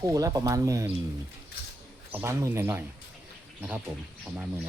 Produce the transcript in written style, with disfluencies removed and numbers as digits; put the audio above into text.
คู่ละประมาณหมื่น ประมาณหมื่นหน่อยๆ นะครับผมประมาณหมื่น